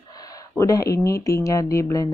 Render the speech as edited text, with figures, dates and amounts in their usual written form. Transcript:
Udah, ini tinggal di blender.